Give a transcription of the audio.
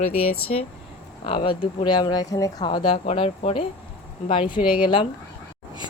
দিয়েছে। আবার দুপুরে আমরা এখানে খাওয়া দাওয়া করার পরে বাড়ি ফিরে গেলাম।